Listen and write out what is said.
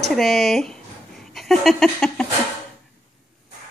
Today.